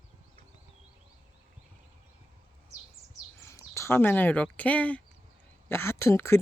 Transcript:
처음에는 이렇게 얕은.